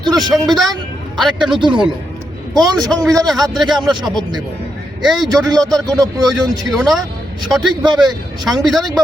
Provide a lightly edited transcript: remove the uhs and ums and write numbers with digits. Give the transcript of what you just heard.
সংবিধান আরেকটা নতুন হলো, কোন সংবিধানে হাত রেখে আমরা শপথ নেব? এই জটিলতার কোনো প্রয়োজন ছিল না। সঠিকভাবে সাংবিধানিকভাবে।